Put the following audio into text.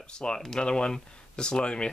Slot another one, just letting me